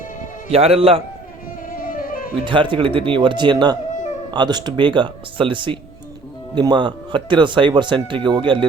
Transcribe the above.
ಯಾರೆಲ್ಲ ವಿದ್ಯಾರ್ಥಿಗಳಿದ್ದೀರಿ, ನೀವು ಅರ್ಜಿಯನ್ನು ಆದಷ್ಟು ಬೇಗ ಸಲ್ಲಿಸಿ. ನಿಮ್ಮ ಹತ್ತಿರದ ಸೈಬರ್ ಸೆಂಟ್ರಿಗೆ ಹೋಗಿ ಅಲ್ಲಿ.